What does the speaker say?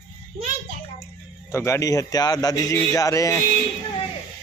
तो गाड़ी है तैयार, दादी जी भी जा रहे हैं।